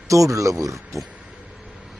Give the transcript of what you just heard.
ത്തോടുള്ള വെറുപ്പും.